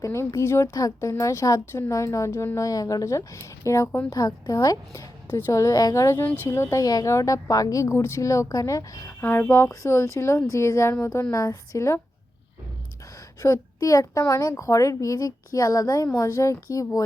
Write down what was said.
নেই, বিজোড় থাকতে হয়, নয় 7 জন, নয় 9 জন, নয় 11 জন, এরকম থাকতে হয়। তো চলো 11 জন ছিল, তাই 11টা পাগই ঘুরছিল ওখানে, আর বক্স চলছিল, যে যার মতন নাচছিল। সত্যি একটা মানে ঘরের বিয়ে যে কী আলাদাই মজার, কী বল।